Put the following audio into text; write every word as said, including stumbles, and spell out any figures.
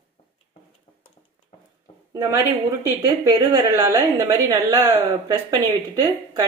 இந்த மாதிரி உருட்டிட்டு பெருவிரலால் இந்த மாதிரி நல்லா ப்ரெஸ் பண்ணி விட்டுட்டு.